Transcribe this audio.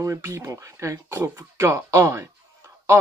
People that got on.